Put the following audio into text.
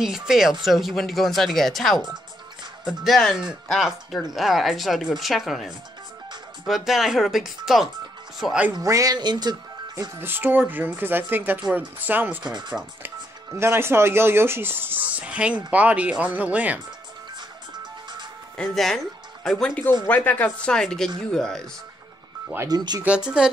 He failed, so he went to go inside to get a towel. But then, after that, I decided to go check on him. But then I heard a big thunk, so I ran into the storage room, because I think that's where the sound was coming from. And then I saw Yellow Yoshi's hanged body on the lamp. And then I went to go right back outside to get you guys. Why didn't you get to that?